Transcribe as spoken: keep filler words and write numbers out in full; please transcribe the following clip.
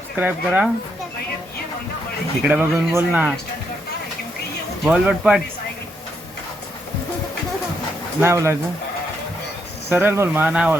Subscribe करा. इकडे बघून बोल ना, बोल पटपट. नाही बोलायचं, सरळ बोल, मला नाही बोलायचं.